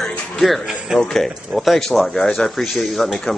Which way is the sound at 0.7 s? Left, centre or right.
Centre.